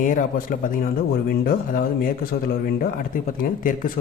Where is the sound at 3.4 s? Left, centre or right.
Left.